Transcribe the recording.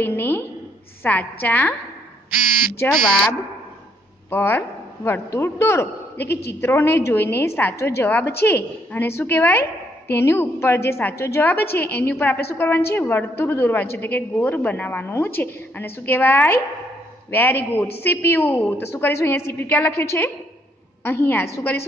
જોઈને સાચા જવાબ પર વર્તુળ દોરો. એટલે કે ચિત્રોને જોઈને સાચો જવાબ છે અને શું કહેવાય? તેની ઉપર જે સાચો જવાબ છે એની ઉપર આપણે શું કરવાનું છે? વર્તુળ દોરવાનું છે, એટલે કે ગોળ બનાવવાનું છે. અને શું કહેવાય? Very good, CPU. તો શું કરીશું? અહીંયા સીપીયુ ક્યાં લખ્યું છે? અહીંયા. શું કરીશું?